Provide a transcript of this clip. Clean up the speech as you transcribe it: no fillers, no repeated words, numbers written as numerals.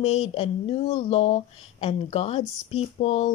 Made a new law and God's people.